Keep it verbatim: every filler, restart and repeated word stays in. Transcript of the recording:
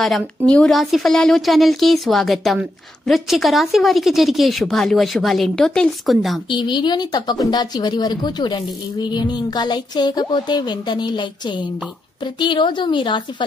New రాశి ఫలాలు channel కి స్వాగతం. వృశ్చిక రాశి వారికి జరిగే శుభాలు అశుభాలేంటో తెలుసుకుందాం. ఈ వీడియోని తప్పకుండా చివరి వరకు చూడండి. ఈ వీడియోని ఇంకా లైక్ చేయకపోతే వెంటనే లైక్ చేయండి. ప్రతిరోజు మీ రాశి.